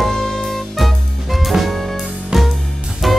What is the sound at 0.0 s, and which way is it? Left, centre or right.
Music, centre.